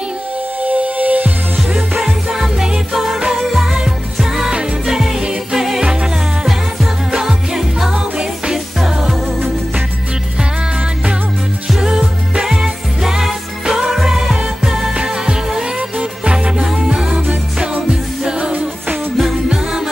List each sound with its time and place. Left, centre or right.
0.7 s music: right
2.0 s music: centre
11.8 s music: centre
18.2 s music: right